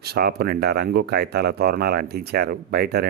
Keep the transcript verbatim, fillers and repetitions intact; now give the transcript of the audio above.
Shop నిండా రంగు కాగితాల తోరణాలు అంటించారు. బయట.